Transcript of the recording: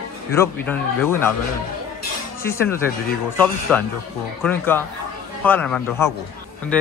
유럽 이런 외국에 나오면은 시스템도 되게 느리고 서비스도 안 좋고 그러니까 화가 날 만도 하고. 근데.